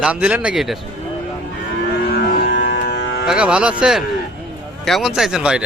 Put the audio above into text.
দাম দিলেন নাকি এটার? কাকা ভালো আছেন? কেমন চাইছেন ভাই এটা?